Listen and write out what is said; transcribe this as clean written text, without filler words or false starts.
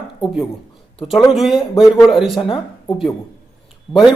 ઉપયોગો. તો ચલો જોઈએ બહિર્ગોળ અરીસાના ઉપયોગો.